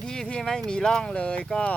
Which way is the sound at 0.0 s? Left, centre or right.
Centre.